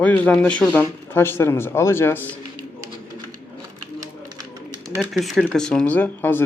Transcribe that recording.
O yüzden de şuradan taşlarımızı alacağız. Ve püskül kısmımızı hazır.